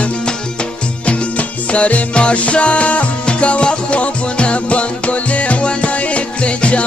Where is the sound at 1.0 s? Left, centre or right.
Left.